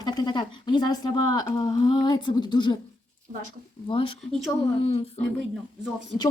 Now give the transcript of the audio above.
Так. Мені зараз треба. Ага, це буде дуже Важко. важко. Нічого не видно зовсім. Нічого.